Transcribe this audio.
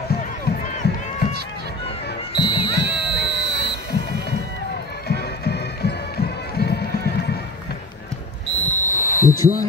The try.